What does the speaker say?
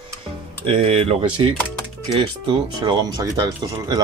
Lo que sí, que esto se lo vamos a quitar. Esto es el